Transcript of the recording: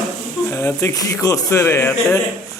এতে কি করছে রে এতে?